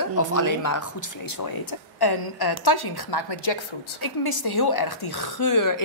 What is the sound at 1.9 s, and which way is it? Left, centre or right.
A woman's voice, left.